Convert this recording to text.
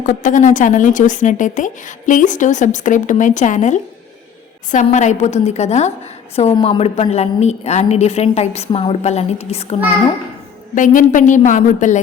కొత్తగా నా ఛానల్ని చూస్తున్నట్టయితే please to subscribe to my channel. Summer అయిపోతుంది కదా, సో మామిడి పండ్లు అన్ని డిఫరెంట్ టైప్స్ మామిడి పళ్ళు అన్నీ తీసుకున్నాను. బంగినపల్లి మామిడి పళ్ళు.